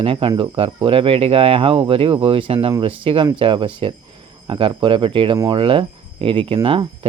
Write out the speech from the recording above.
കണ്ടു. കർപ്പൂരപേടികായ ഉപരി ഉപവിശന്തം വൃശ്ചികം ച പശ്യത്. ആ കർപ്പൂരപ്പെട്ടിയുടെ മുകളിൽ ഇരിക്കുന്ന